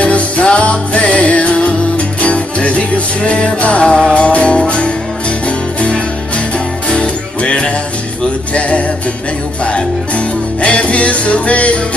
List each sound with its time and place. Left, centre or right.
0.0 s music: left